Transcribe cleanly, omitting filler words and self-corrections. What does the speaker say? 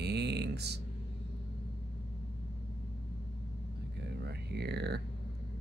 I go right here.